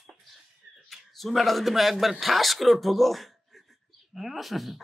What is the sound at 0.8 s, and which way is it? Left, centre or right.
A man's voice, centre.